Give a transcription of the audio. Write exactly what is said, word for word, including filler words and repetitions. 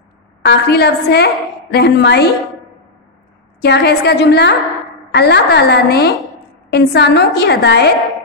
आखिरी लफ्ज़ है रहनुमाई। क्या है इसका जुमला? अल्लाह ताला ने इंसानों की हदायत।